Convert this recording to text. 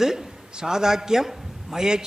சாதாக்கியம் மயே.